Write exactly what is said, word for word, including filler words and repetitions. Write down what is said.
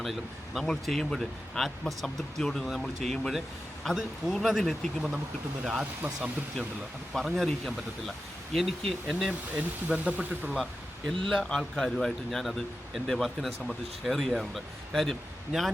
ആണെങ്കിലും നമ്മൾ ചെയ്യുമ്പോൾ ആത്മസംതൃപ്തിയോട് നമ്മൾ ചെയ്യുമ്പോൾ അത് പൂർണ്ണതയിലെത്തിക്കുമ്പോൾ നമുക്ക് കിട്ടുന്നൊരു ആത്മസംതൃപ്തി ഉണ്ടല്ലോ, അത് പറഞ്ഞറിയിക്കാൻ പറ്റത്തില്ല. എനിക്ക് എന്നെ എനിക്ക് ബന്ധപ്പെട്ടിട്ടുള്ള എല്ലാ ആൾക്കാരുമായിട്ട് ഞാനത് എന്റെ വർക്കിനെ സംബന്ധിച്ച് ഷെയർ ചെയ്യാറുണ്ട്. കാര്യം ഞാൻ.